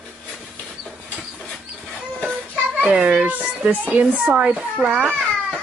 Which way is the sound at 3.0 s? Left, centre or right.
Right.